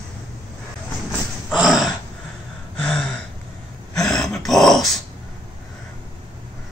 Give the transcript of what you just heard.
My balls.